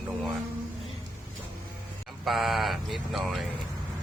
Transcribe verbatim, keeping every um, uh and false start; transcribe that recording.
นัว น้ำปลานิดหน่อย